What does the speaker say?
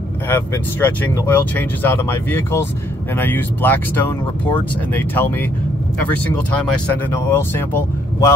I have been stretching the oil changes out of my vehicles, and I use Blackstone reports, and they tell me every single time I send in an oil sample, wow,